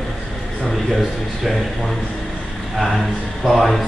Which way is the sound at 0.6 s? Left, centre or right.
Centre.